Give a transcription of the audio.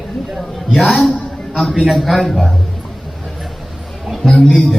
Yan ang pinagkaiba ng leader.